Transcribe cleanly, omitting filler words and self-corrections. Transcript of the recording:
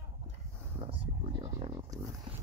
Not super young or anything.